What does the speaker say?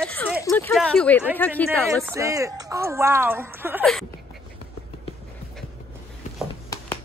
Look how cute, wait, look how cute that looks though. Oh, wow.